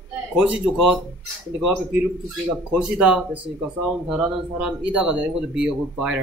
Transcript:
네. 것이죠, 것. 근데 그 앞에 be를 붙였으니까 것이다 됐으니까 싸움 잘하는 사람이다가 되는 거죠. Be a good fighter.